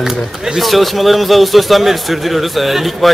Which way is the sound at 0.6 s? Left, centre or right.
Centre.